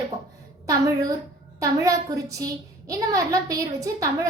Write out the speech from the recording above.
இருக்கும். தமிழூர், தமிழாக்குறிச்சி இந்த மாதிரிலாம் பேர் வச்சு தமிழை